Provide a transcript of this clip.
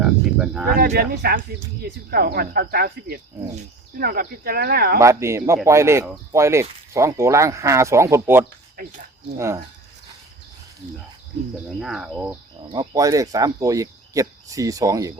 30 ปัญหา เดือนนี้ 30 29 ฮอด 31 พี่น้องก็พิจารณาเอา บาดนี้มาปล่อยเลข ปล่อยเลขสองตัวล่าง 52 ผดๆ ไอ้ยะ เออ พิจารณาเอา มาปล่อยเลขสามตัวอีก 742 อีก